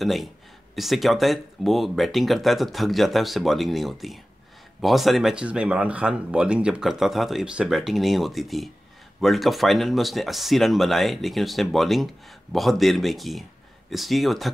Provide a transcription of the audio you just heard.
नहीं, इससे क्या होता है, वो बैटिंग करता है तो थक जाता है, उससे बॉलिंग नहीं होती है। बहुत सारे मैचेस में इमरान खान बॉलिंग जब करता था तो इससे बैटिंग नहीं होती थी। World cup final में उसने 80 रन बनाए, लेकिन उसने बॉलिंग बहुत देर में की, इसलिए वो थक।